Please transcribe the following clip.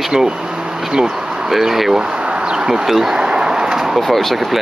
Små, små haver, små bed, hvor folk så kan plante.